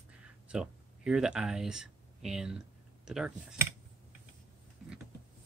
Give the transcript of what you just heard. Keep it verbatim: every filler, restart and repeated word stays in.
So here are the eyes in the darkness.